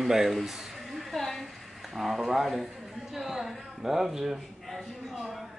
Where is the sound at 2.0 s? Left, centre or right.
Centre.